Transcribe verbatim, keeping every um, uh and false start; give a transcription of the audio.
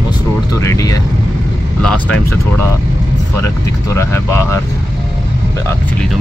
उस रोड तो रेडी है, लास्ट टाइम से थोड़ा फ़र्क दिख तो रहा है बाहर। एक्चुअली जो।